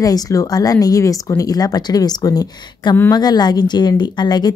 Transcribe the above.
రైస్లో అలా నెయ్యి వేసుకొని ఇలా పచ్చడి వేసుకొని కమ్మగా లాగించేయండి. అలాగే.